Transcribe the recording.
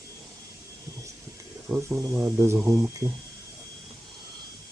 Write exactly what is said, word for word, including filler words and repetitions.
Ось такий розмір має, без гумки.